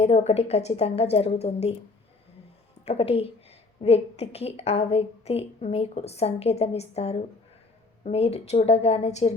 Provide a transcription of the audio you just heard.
ఏదో ఒకటి ఖచ్చితంగా జరుగుతుంది. ఒకటి వ్యక్తికి ఆ వ్యక్తి మీకు సంకేతం ఇస్తారు. మీరు చూడగానే.